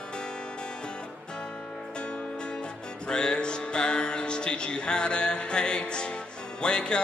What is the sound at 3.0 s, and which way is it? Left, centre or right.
Music, left.